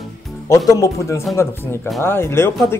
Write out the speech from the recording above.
어떤 morph든 상관없으니까. 이 leopard.